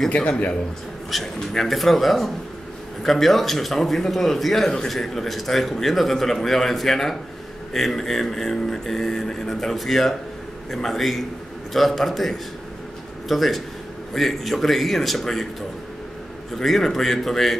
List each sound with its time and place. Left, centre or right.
0.1 s a man's voice: left
1.1 s speech: centre
16.5 s speech: centre